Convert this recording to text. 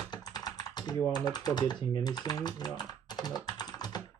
You are not forgetting anything. You are not.